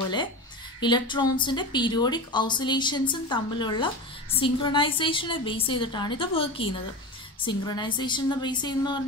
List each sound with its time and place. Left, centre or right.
0.7 s speech: centre